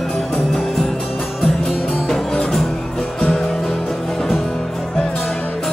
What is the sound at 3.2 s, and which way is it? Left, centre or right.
Music, centre.